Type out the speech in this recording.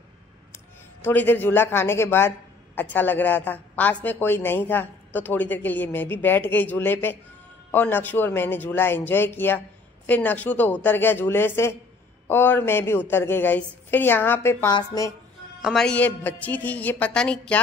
थोड़ी देर झूला खाने के बाद अच्छा लग रहा था, पास में कोई नहीं था तो थोड़ी देर के लिए मैं भी बैठ गई झूले पे और नक्शु और मैंने झूला एंजॉय किया। फिर नक्शु तो उतर गया झूले से और मैं भी उतर गई गाइस। फिर यहाँ पे पास में हमारी ये बच्ची थी, ये पता नहीं क्या।